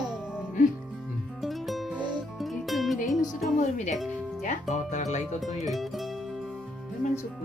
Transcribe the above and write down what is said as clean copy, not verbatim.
Itu, mira, ahí nosotros vamos a dormir acá, ¿ya? Vamos a estar al ladito tuyo, hijo. Duerman en su.